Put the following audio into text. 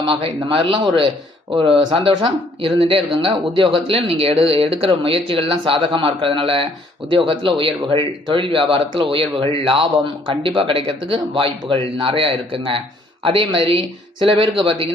இந்த மாதிரிலாம் ஒரு ஒரு சந்தோஷம் இருந்துகிட்டே இருக்குங்க. உத்தியோகத்தில் நீங்கள் எடுக்கிற முயற்சிகள்லாம் சாதகமாக இருக்கிறதுனால உத்தியோகத்தில் உயர்வுகள், தொழில் வியாபாரத்தில் உயர்வுகள், லாபம் கண்டிப்பாக கிடைக்கிறதுக்கு வாய்ப்புகள் நிறையா இருக்குங்க. அதே மாதிரி சில பேருக்கு பார்த்தீங்கன்னா.